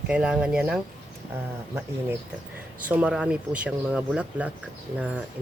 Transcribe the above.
Kailangan niya ng mainit. So marami po siyang mga bulaklak na.